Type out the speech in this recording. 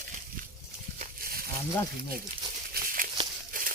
Angikazi inoko.